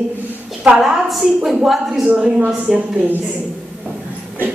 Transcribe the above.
I palazzi, quei quadri sono rimasti appesi.